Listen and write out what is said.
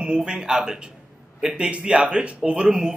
Moving average. It takes the average over a moving